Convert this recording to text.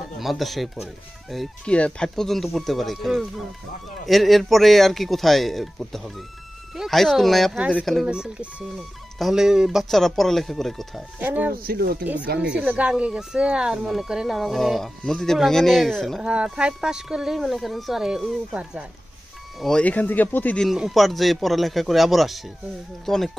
মাদ্রাসায় পড়ে। এই কি 5 পর্যন্ত পড়তে পারে এখানে? এরপরে আর কি কোথায় পড়তে হবে? হাই স্কুল নাই আপনাদের এখানে কোনো? তাহলে বাচ্চারা পড়ালেখা করে কোথায়? ছিল, কিন্তু ছিল গাঙ্গে গেছে। আর মনে করেন আমাদের নদীতে ভেঙে নিয়ে গেছে না? হ্যাঁ, 5 পাস করলেই মনে করেন চরে উপার যায়। ও, এখান থেকে প্রতিদিন উপার যে পড়ালেখা করে আবার আসে, তো অনেক।